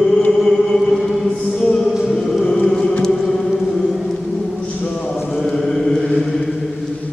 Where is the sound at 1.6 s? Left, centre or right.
Centre.